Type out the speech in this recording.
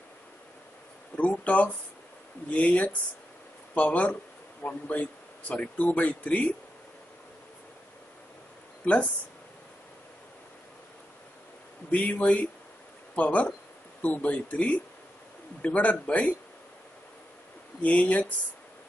Root of ax power 1 by, sorry, 2 by 3 plus by power 2 by 3 divided by ax.